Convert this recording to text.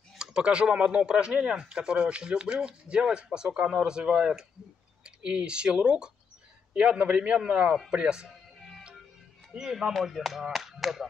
Покажу вам одно упражнение, которое я очень люблю делать, поскольку оно развивает и силу рук, и одновременно пресс. И на ноги, на бедра.